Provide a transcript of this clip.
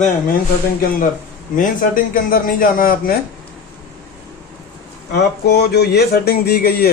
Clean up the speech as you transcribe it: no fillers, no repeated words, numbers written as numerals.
Main setting के अंदर, main setting के अंदर नहीं जाना है आपने। आपको जो ये सेटिंग दी गई है।